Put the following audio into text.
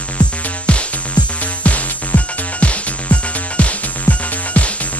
(no speech)